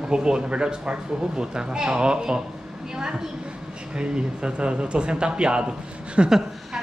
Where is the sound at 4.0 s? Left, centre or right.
Right.